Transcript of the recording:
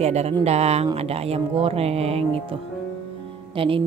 Ada rendang, ada ayam goreng gitu. Dan ini.